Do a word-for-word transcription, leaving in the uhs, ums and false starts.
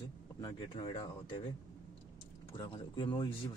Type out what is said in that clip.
अपना ग्रेटर नोएडा होते हुए पूरा, क्योंकि हमें वो ईजी।